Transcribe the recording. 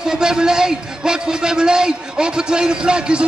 Van Bemmelen 1, Bart van Bemmelen 1 op de tweede plek is.